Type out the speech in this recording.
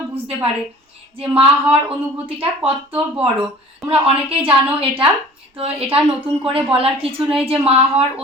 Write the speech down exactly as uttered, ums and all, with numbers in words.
বুঝতে পারে যে মা হওয়ার অনুভূতিটা কত বড়। তোমরা অনেকেই জানো এটা, তো এটা নতুন করে বলার কিছু নেই যে মা হওয়ার।